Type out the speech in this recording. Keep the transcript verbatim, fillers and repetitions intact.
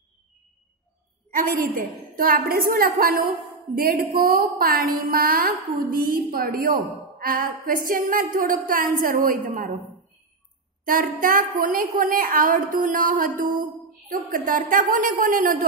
આવી રીતે. તો આપણે શું લખવાનું? દેડકો પાણીમાં કૂદી પડ્યો. આ ક્વેશ્ચનમાં જ થોડોક તો આન્સર હોય તમારો. તરતા કોને કોને આવડતું ન હતું? તો તરતા કોને કોને નહોતું?